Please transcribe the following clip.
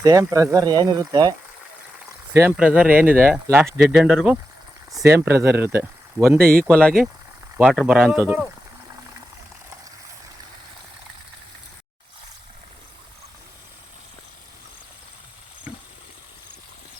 Same pressure ಏನಿರುತ್ತೆ, same pressure ಏನಿದೆ, last dead ಎಂಡ್ವರೆಗೂ same pressure ಇರುತ್ತೆ. ಒಂದೇ ಈಕ್ವಲ್ ಆಗಿ ವಾಟ್ರ್ ಬರೋ ಅಂಥದ್ದು.